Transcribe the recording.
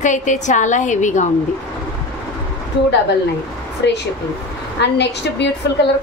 అయితే చాలా హెవీగా ఉంది. 299 free shipping. And next beautiful colour.